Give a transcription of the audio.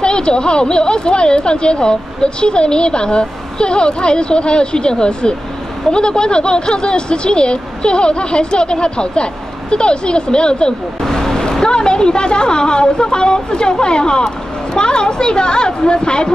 3月9号，我们有20万人上街头，有70%的民意反核，最后他还是说他要去见核四。我们的官场工人抗争了17年，最后他还是要跟他讨债，这到底是一个什么样的政府？各位媒体大家好哈，我是华隆自救会哈。华隆是一个恶质的财团。